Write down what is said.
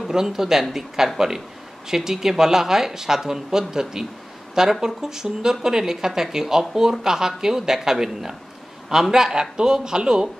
গ্রন্থ দেন দীক্ষার পরে, সেটিকে বলা হয় সাধন পদ্ধতি। তার উপর খুব সুন্দর করে লেখা থাকে, অপর কাহাকেও দেখাবেন না। আমরা এত ভালো।